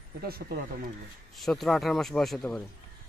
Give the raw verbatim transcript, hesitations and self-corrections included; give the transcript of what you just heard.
এটা সতেরো আঠারো মাস বয়স। সতেরো আঠারো মাস বয়স হতে পারে।